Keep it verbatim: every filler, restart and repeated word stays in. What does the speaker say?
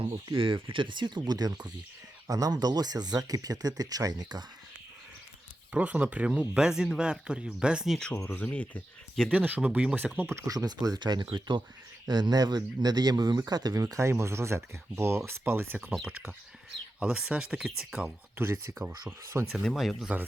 Е, Включити світло в будинкові, а нам вдалося закип'ятити чайника. Просто напряму, без інверторів, без нічого, розумієте? Єдине, що ми боїмося кнопочку, щоб не спалити чайникові, то е, не, ви- не даємо вимикати, вимикаємо з розетки, бо спалиться кнопочка. Але все ж таки цікаво, дуже цікаво, що сонця немає. Ну, зараз.